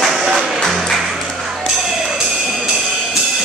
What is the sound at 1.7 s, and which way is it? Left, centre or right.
Music, centre.